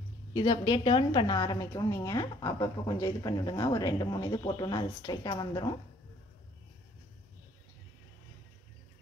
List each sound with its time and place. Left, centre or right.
0.3 s a woman's voice: centre